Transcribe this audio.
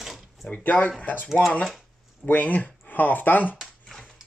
There we go. That's one wing half done.